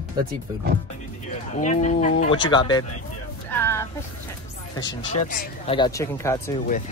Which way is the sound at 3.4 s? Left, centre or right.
Centre.